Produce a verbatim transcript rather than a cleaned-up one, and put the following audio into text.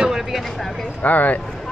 Wanna be on this side, okay? All right.